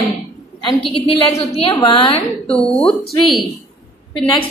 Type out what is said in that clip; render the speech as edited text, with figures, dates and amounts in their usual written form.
M की कितनी legs होती हैं? 1 2 3। फिर नेक्स्ट।